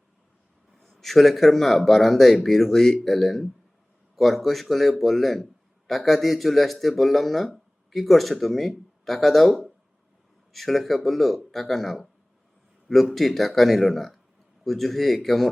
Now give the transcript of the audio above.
সুলেখার মা বারান্দায় বের হয়ে এলেন। কর্কশ গলায় বললেন, টাকা দিয়ে চলে আসতে বললাম না? কি করছো তুমি? টাকা দাও। সুলেখা বলল, টাকা নাও। লোকটি টাকা নিল না। কুঁজো হয়ে কেমন।